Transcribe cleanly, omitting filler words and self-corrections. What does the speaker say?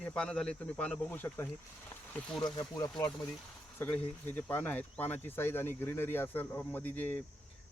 हे पानं झाले, तुम्ही पानं बघू शकता. हे हे पुरं ह्या पुऱ्या प्लॉटमध्ये सगळे हे हे जे पानं आहेत, पानाची साईज आणि ग्रीनरी असेल मध्ये जे.